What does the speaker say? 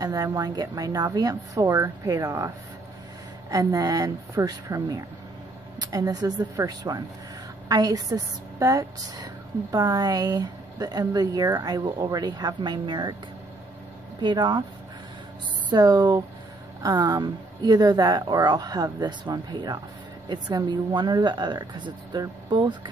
And then I want to get my Navient 4 paid off, and then First Premier. And this is the first one. I suspect by the end of the year I will already have my Merrick paid off. So either that or I'll have this one paid off. It's going to be one or the other because they're both